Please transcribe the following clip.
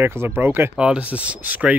Because I broke it. All this is scraped.